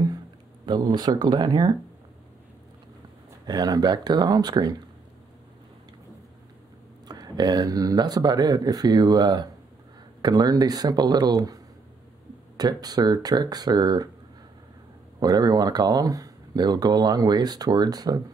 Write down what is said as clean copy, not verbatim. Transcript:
The little circle down here. And I'm back to the home screen. And that's about it. If you can learn these simple little tips or tricks or whatever you want to call them, they'll go a long ways towards